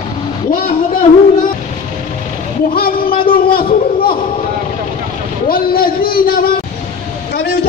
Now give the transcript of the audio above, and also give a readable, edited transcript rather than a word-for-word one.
Wahdahu la Muhammadur Rasulullah wallazina. Kami.